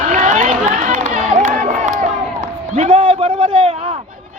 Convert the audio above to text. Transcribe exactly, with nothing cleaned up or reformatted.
विनय बरोबर आहे हा.